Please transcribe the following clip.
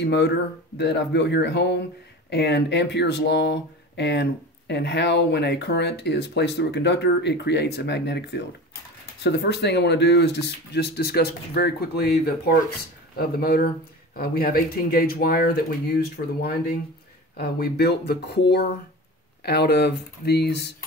Motor that I've built here at home and Ampere's law and how when a current is placed through a conductor, it creates a magnetic field. So the first thing I want to do is just discuss very quickly the parts of the motor. We have 18 gauge wire that we used for the winding. We built the core out of these.